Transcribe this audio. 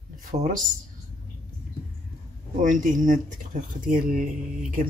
الفورص، وعندي هنا الدقيق ديال القمح.